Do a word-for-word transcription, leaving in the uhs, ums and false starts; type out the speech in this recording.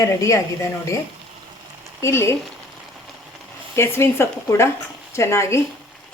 ರೆಡಿಯಾಗಿದೆ ನೋಡಿ. ಇಲ್ಲಿ ಕೆಸುವಿನ ಸೊಪ್ಪು ಕೂಡ ಚೆನ್ನಾಗಿ.